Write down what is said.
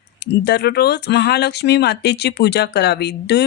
दररोज महालक्ष्मी मातेची पूजा करावी.